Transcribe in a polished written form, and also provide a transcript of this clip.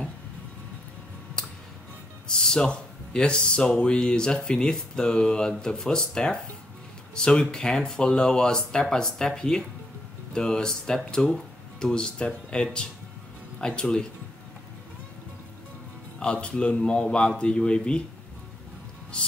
So yes, so we just finished the first step. So you can follow step by step here, the step 2 to step 8 actually, to learn more about the UAV.